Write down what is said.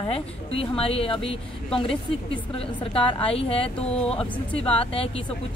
है। तो ये हमारी अभी कांग्रेस की सरकार आई है तो अब सी बात है कि सब कुछ।